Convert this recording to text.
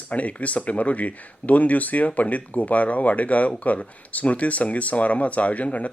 आणि 21 सप्टेंबर रोजी 2 दिवसीय पंडित गोपाळराव वाडेगावकर स्मृती संगीत समारंभाचं आयोजन करण्यात.